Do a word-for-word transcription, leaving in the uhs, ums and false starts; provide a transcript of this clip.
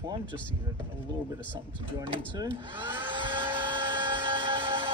One, just to give it a little bit of something to join into.